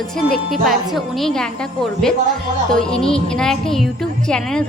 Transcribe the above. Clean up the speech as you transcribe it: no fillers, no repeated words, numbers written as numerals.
দেখতে পাচ্ছ উনি গানটা করবেন। তো এনার একটা ইউটিউব চ্যানেল।